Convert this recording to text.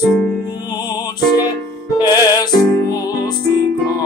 Escuche Jesús.